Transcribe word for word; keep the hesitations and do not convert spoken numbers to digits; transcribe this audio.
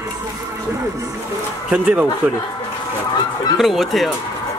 견주해봐, 목소리. 그런 거 못해요.